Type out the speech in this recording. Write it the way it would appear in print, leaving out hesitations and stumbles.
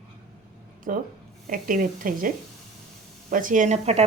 તો એક્ટિવેટ થઈ જાય. પછી એને ફટાફટ.